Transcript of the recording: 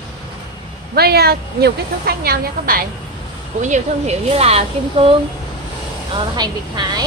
Với nhiều kích thước khác nhau nha các bạn, của nhiều thương hiệu như là Kim Cương, hàng Việt Hải.